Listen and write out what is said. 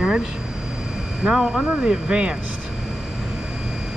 Image. Now under the advanced,